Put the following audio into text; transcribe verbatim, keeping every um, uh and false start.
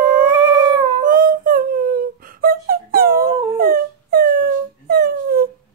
Just figure out what it is, express an interest in it.